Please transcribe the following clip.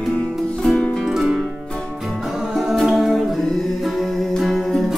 In our little.